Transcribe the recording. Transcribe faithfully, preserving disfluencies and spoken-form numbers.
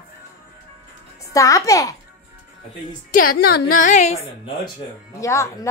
Stop it! I think he's That's not I think he's nice. trying to nudge him, not Yeah, bite him.